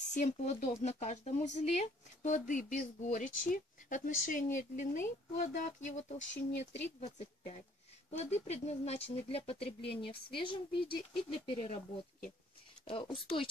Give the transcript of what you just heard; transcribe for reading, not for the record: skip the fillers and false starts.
7 плодов на каждом узле. Плоды без горечи. Отношение длины плода к его толщине 3,25. Плоды предназначены для потребления в свежем виде и для переработки. Устойчивы.